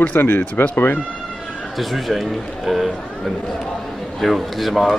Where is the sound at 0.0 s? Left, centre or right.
Left.